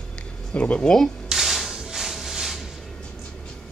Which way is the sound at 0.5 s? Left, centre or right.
Left.